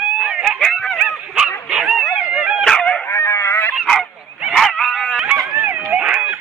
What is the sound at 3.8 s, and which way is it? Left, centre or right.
Goose, centre.